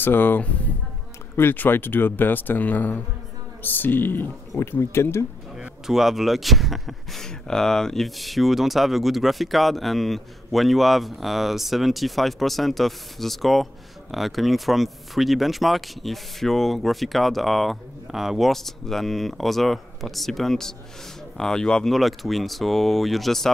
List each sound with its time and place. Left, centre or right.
0.0 s speech: left
5.6 s speech: centre